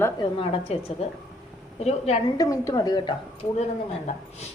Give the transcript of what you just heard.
ഇതൊന്ന് അടച്ച് വെച്ചത് ഒരു 2 മിനിറ്റ് മതി കേട്ടോ, കൂടുതലൊന്നും വേണ്ട.